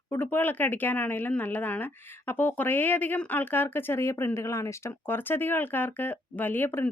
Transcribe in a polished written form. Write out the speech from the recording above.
ഉടുപ്പുകളൊക്കെ അടിക്കാനാണെങ്കിലും നല്ലതാണ്. അപ്പോൾ കുറേയധികം ആൾക്കാർക്ക് ചെറിയ പ്രിന്റുകളാണ് ഇഷ്ടം, കുറച്ചധികം ആൾക്കാർക്ക് വലിയ പ്രിന്റ്.